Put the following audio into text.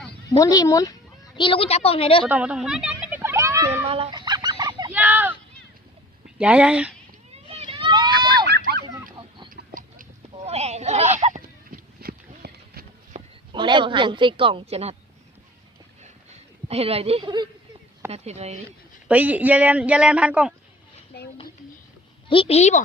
หมุนพี่หมุน พี่แล้วกูจับกล้องให้เด้อ บ่ต้อง บ่ต้องหมุน เชิญมาแล้ว อย่า อย่า อย่า มาได้บ่ อย่างใส่กล่องเจนัด เห็นไว้ดิ นัดเห็นไว้ดิ เฮ้ย อย่าแล่น อย่าแล่นผ่านกล้อง เฮ้ย ผีบ่